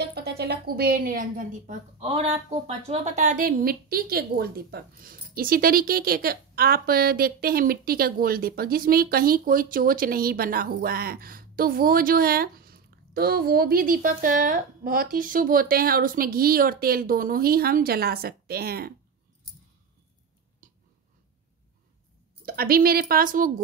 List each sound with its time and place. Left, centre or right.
0.0 s a woman's voice: right
20.6 s a sound: right
22.4 s a woman's voice: right